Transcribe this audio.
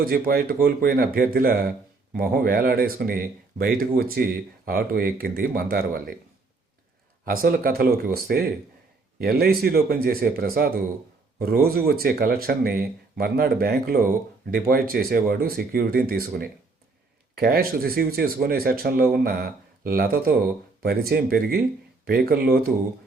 Deposit కోల్పోయిన అభ్యర్థుల మొహం వేలాడేసుకుని బయటకు వచ్చి ఆటో ఎక్కింది మందారవల్లి. అసలు కథలోకి వస్తే, ఎల్ఐసిలో పనిచేసే ప్రసాదు రోజు వచ్చే కలెక్షన్ని మర్నాడు బ్యాంకులో డిపాజిట్ చేసేవాడు సెక్యూరిటీని తీసుకుని. క్యాష్ రిసీవ్ చేసుకునే సెక్షన్లో ఉన్న లతతో పరిచయం పెరిగి పీకల్లోతు.